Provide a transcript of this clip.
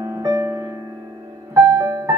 (no speech)